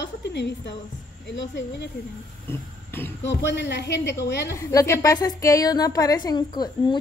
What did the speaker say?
Oso tiene vista vos. El oso y William tiene vista. Como ponen la gente, como ya no se Lo que pasa es que ellos no aparecen mucho.